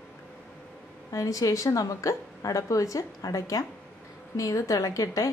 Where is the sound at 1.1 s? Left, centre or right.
Left.